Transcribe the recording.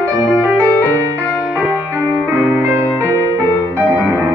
(no speech)